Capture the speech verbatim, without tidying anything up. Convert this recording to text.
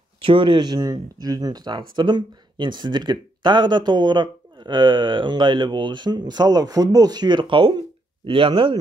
Теория жүзінде таныстырдым. Енді сіздерге тағы да толығырақ ә, ыңғайлы болу үшін, мысалы, футбол сүйер қауым Лионель.